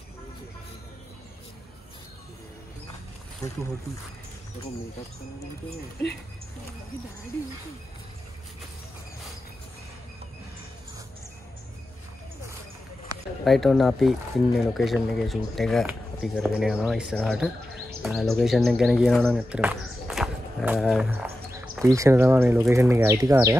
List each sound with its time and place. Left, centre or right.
3.4 s speech: centre
13.4 s speech: centre